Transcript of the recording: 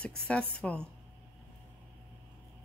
Successful.